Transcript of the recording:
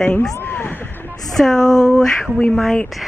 Things. So we might